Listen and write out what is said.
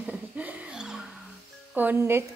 Kon net.